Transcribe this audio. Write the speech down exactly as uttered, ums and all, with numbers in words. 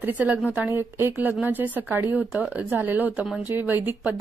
रात्रीचं लग्न होतं आणि एक- एक लग्न जे सकाळी होतं झालेलं होतं, म्हणजे वैदिक पद्धत.